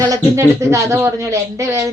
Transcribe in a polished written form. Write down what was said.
വെള്ളത്തിന്റെ അടുത്ത് കഥ പറഞ്ഞോളൂ. എന്റെ വേദന.